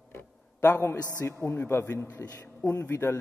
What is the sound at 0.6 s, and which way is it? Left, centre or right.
A man's voice, left.